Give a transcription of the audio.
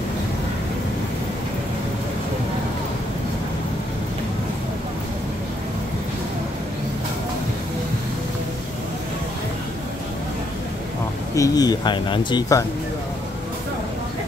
意义海南鸡饭。